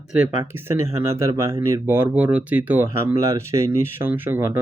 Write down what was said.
রাত্রে পাকিস্তানি হানাদার বাহিনীর বর্বরোচিত হামলার সেই নৃশংস ঘটনা।